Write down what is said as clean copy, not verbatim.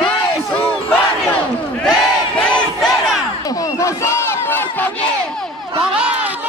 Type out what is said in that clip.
Es un barrio de tercera. Nosotros también pagamos.